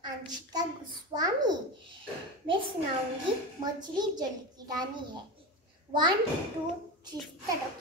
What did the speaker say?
अंशिका गोस्वामी। मैं सुनाऊंगी मछली जल की रानी है। 1 2 3 start.